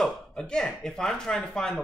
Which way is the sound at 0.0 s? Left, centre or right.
Centre.